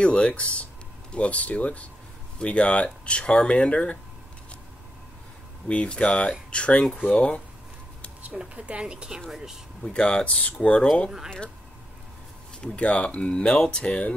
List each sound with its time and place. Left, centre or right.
0.0 s speech: left
5.7 s speech: left
8.2 s speech: right; by 9.6 s centre
9.8 s speech: centre
12.5 s speech: left